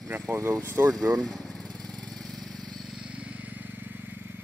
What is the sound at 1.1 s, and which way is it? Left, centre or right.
Speech, right.